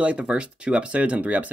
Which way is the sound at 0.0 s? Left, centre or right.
Right.